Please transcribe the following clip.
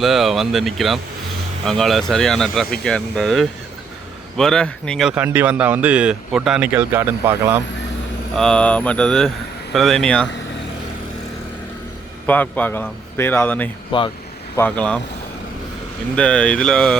வந்து நிற்கிறோம். அங்கால சரியான டிராஃபிக்காக இருந்தது. வேறு நீங்கள் கண்டி வந்தால் வந்து பொட்டானிக்கல் கார்டன் பார்க்கலாம். மற்றது பிரதேனியா பார்க் பார்க்கலாம், பேராதனை பார்க் பார்க்கலாம். இந்த இதில்.